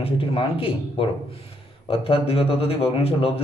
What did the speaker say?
ভগ্নাংশটির মান কি বড়, অর্থাৎ দুই বা ততোধিক ভগ্নাংশের লব।